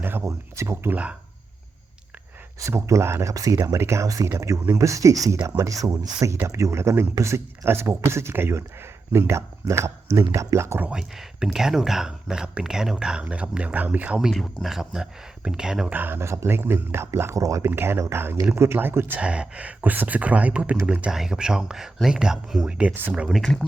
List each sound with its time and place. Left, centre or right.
0.0 s a sound: right
0.3 s speech: right
2.6 s speech: right
6.3 s speech: right
10.9 s speech: centre
14.2 s speech: centre
15.9 s speech: right
17.7 s speech: right
19.2 s speech: centre